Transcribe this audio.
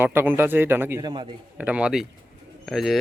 নটটা কোনটা আছে? এটা নাকি? এটা মাদি। এটা মাদি। এই যে।